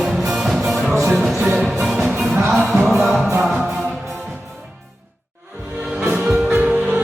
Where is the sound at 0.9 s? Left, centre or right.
Right.